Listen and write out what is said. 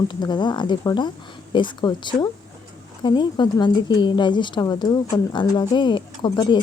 ఉంటుంది కదా, అది కూడా వేసుకోవచ్చు. కానీ కొంతమందికి డైజెస్ట్ అవ్వదు. అలాగే కొబ్బరి.